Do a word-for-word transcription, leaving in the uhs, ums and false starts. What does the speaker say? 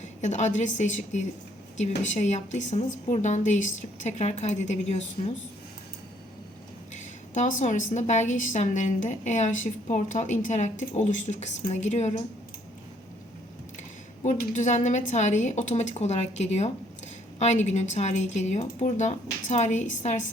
Ya da adres değişikliği gibi bir şey yaptıysanız buradan değiştirip tekrar kaydedebiliyorsunuz. Daha sonrasında belge işlemlerinde e-arşiv portal interaktif oluştur kısmına giriyorum. Burada düzenleme tarihi otomatik olarak geliyor. Aynı günün tarihi geliyor. Burada tarihi isterseniz